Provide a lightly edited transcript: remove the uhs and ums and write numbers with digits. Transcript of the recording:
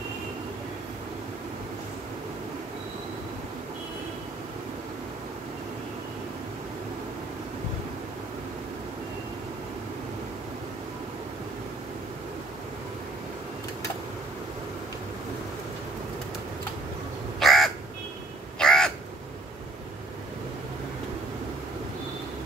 (no speech)